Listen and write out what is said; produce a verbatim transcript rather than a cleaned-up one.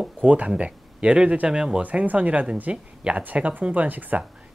고단백, 예를 들자면 뭐 생선이라든지 야채가 풍부한 식사.